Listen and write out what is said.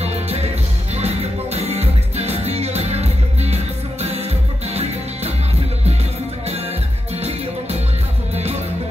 Party up on the hill next to the steel. I got me a feel of somebody's come for real. Stop popping the pills, 'cause I got a lot to give. I'm going off of a blunt.